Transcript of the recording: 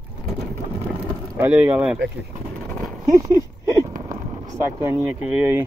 Olha aí, galera. Aqui. Sacaninha que veio aí.